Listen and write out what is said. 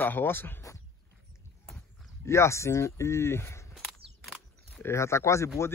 A roça. E assim, já tá quase boa.